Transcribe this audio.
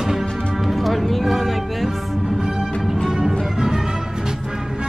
Pardon me going like this.